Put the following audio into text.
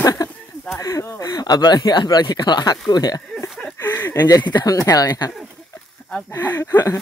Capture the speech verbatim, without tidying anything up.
Satu. Apalagi apalagi kalau aku ya yang jadi thumbnailnya. Apa?